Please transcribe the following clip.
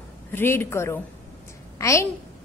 Read કરો. And.